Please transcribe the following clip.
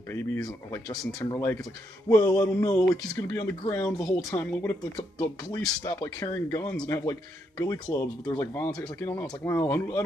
Babies, or like Justin Timberlake. It's like, well, I don't know, like he's gonna be on the ground the whole time. Like, what if the police stop like carrying guns and have like billy clubs, but there's like volunteers? Like, you don't know. It's like, well, I